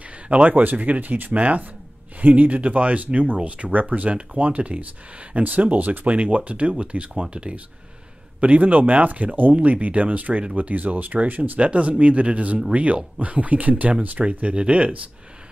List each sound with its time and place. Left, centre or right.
0.5 s speech: right
8.4 s speech: right
14.2 s speech: centre
14.5 s speech: right